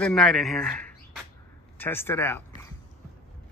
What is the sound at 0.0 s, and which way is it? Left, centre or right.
Speech, centre.